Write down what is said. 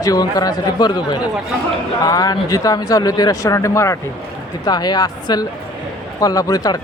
जेवण करण्यासाठी बर दुबईला. आणि जिथं आम्ही चाललो ते रेस्टॉरंट आहे मराठी, तिथं आहे अस्सल कोल्हापुरी तडका.